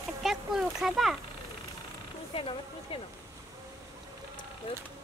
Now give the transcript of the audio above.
একটা কুল খাবা? তুমি খেয়ে নাও, তুমি খেয়ে নাও।